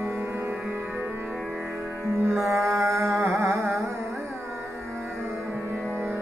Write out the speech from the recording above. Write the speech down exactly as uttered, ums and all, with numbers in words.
Na.